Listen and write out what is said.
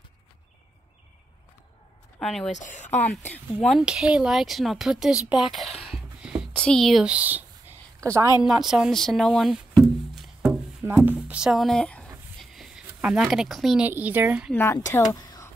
Anyways, 1K likes and I'll put this back to use. Because I am not selling this to no one. I'm not selling it. I'm not going to clean it either. Not until